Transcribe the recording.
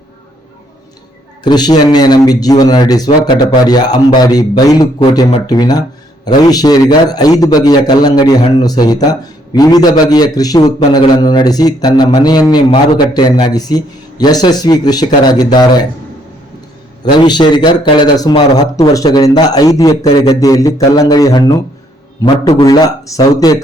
ಕೃಷಿಯನ್ನೇ ನಂಬಿ ಜೀವನ ನಡೆಸುವ ಕಟಪಾಡಿಯ ಅಂಬಾಡಿ ಬೈಲುಕೋಟೆ ಮಟ್ಟುವಿನ ರವಿ ಶೇರಿಗಾರ್ ಐದು ಬಗೆಯ ಕಲ್ಲಂಗಡಿ ಹಣ್ಣು ಸಹಿತ ವಿವಿಧ ಬಗೆಯ ಕೃಷಿ ಉತ್ಪನ್ನಗಳನ್ನು ನಡೆಸಿ ತನ್ನ ಮನೆಯನ್ನೇ ಮಾರುಕಟ್ಟೆಯನ್ನಾಗಿಸಿ ಯಶಸ್ವಿ ಕೃಷಿಕರಾಗಿದ್ದಾರೆ. ರವಿ ಶೇರಿಗಾರ್ ಕಳೆದ ಸುಮಾರು 10 ವರ್ಷಗಳಿಂದ 5 ಎಕರೆ ಗದ್ದೆಯಲ್ಲಿ ಕಲ್ಲಂಗಡಿ ಹಣ್ಣು, ಮಟ್ಟುಗುಳ್ಳ, ಸೌತೆ.